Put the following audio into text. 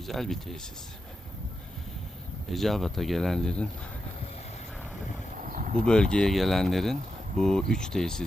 Güzel bir tesis. Eceabat'a gelenlerin, bu bölgeye gelenlerin bu üç tesis.